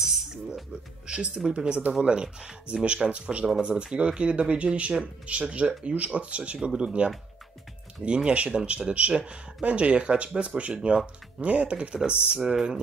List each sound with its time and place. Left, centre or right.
0.0 s music: centre
1.0 s speech: right
12.4 s speech: centre